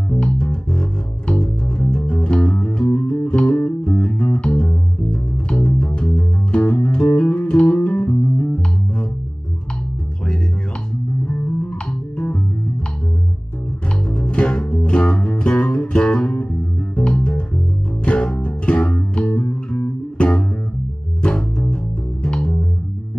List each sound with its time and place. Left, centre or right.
0.2 s music: centre
11.2 s music: left
14.0 s music: centre
16.9 s bass guitar: left
18.0 s music: centre
22.2 s bass guitar: left